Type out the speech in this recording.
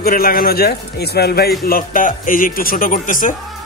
করে লাগানো যায়। ইসমাইল ভাই লকটা এই যে একটু ছোট করতেছে।